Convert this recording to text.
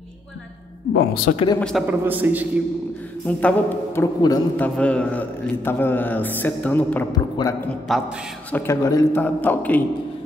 Bom, só queria mostrar para vocês que não tava procurando, ele tava setando para procurar contatos, só que agora ele tá ok.